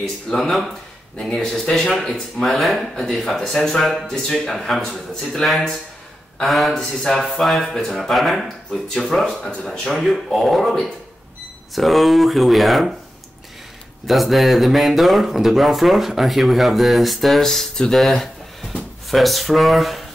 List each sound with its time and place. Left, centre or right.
0.3 s speech: centre
8.0 s speech: centre
14.0 s speech: centre